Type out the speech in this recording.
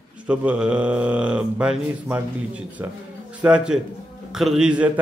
Чтобы больные смогли лечиться. Кстати, Кыргызия.